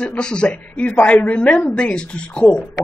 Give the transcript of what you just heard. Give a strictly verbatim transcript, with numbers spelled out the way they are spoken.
This is it. If I rename this to score.